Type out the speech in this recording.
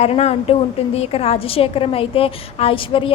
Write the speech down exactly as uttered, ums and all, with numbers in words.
అంటూ ఉంటుంది. ఇక రాజశేఖరం అయితే ఐశ్వర్య.